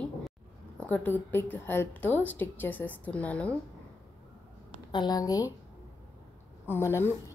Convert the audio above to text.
ఒక toothpick హెల్ప్తో stick చేసేస్తున్నాను. అలాగే మనం